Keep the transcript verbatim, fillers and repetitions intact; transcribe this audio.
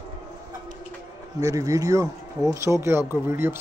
मेरी video. Hope so कि आपको वीडियो।